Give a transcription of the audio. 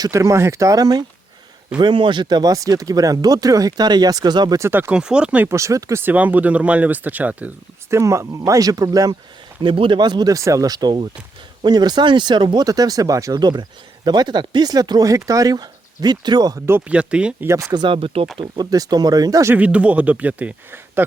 4 гектарами ви можете, у вас є такий варіант. До 3 гектарів, я сказав би, це так комфортно і по швидкості вам буде нормально вистачати. З тим майже проблем не буде, вас буде все влаштовувати. Універсальність, вся робота, те все бачили. Добре, давайте так, після 3 гектарів, від 3 до 5, я б сказав би, тобто, от десь в тому районі, навіть від 2 до 5. Так.